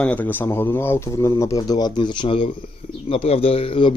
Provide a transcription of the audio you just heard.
Tego samochodu. No auto wygląda naprawdę ładnie, zaczyna naprawdę robić.